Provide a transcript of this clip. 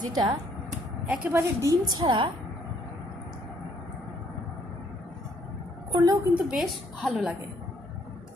যেটা একেবারে ডিম ছাড়া করলেও কিন্তু বেশ ভালো লাগে।